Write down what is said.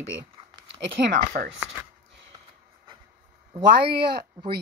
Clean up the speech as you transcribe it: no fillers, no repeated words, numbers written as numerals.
It came out first. Why were